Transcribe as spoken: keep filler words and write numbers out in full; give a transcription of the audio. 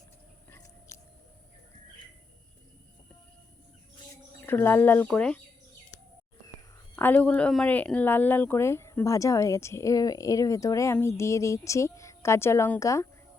একটু লাল লাল করে আলুগুলো আমার লাল লাল করে ভাজা হয়ে গেছে। এর এর ভেতরে আমি দিয়ে দিচ্ছি কাঁচা লঙ্কা।